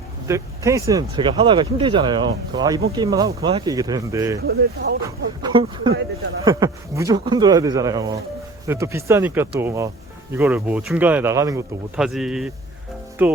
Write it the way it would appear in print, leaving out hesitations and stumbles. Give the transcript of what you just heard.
근데 테니스는 제가 하다가 힘들잖아요. 그럼 아, 이번 게임만 하고 그만할게 이게 되는데 그거는 다 돌아야 되잖아. 무조건 돌아야 되잖아요. 근데 또 비싸니까 또 막 이거를 뭐 중간에 나가는 것도 못하지. 또.